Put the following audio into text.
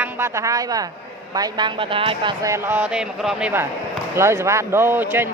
បាត់ទៅហើយបាទ បែកបាំងបាត់ទៅហើយ ប៉ាសែល្អទេមកក្រុមនេះបាទ។ ឥឡូវសវ៉ាដូចេញ។